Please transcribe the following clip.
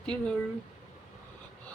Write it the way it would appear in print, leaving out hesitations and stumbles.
Kí lórí.